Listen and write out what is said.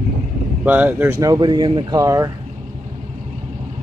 But there's nobody in the car.